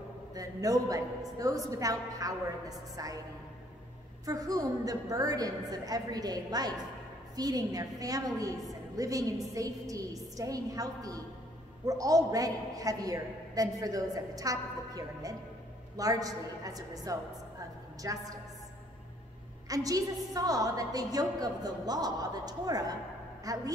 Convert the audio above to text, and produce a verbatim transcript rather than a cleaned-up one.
the nobodies, those without power in the society, for whom the burdens of everyday life, feeding their families and living in safety, staying healthy, were already heavier than for those at the top of the pyramid, largely as a result of injustice. And Jesus saw that the yoke of the law, the Torah, at least